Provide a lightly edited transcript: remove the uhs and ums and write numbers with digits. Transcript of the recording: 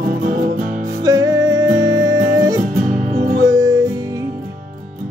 Or fade away.